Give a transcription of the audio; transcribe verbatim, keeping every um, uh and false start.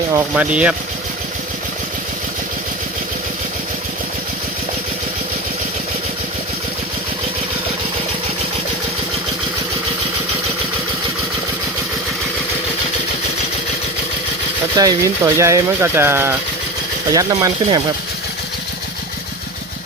ออกมาดีครับ ถ้าใจวินตัวใหญ่มันก็จะ ประหยัดน้ำมันขึ้นแหมครับ